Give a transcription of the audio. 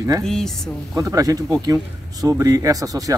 Né? Isso. Conta pra gente um pouquinho sobre essa associação.